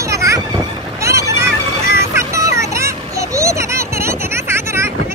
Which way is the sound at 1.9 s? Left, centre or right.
Centre.